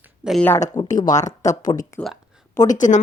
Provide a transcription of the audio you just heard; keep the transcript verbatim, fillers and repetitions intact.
ഇതെല്ലാം കൂടെ കൂട്ടി വറുത്ത് പൊടിക്കുക. പൊടിച്ച്.